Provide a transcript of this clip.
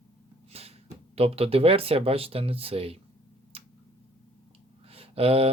Тобто диверсія, бачите, не цей.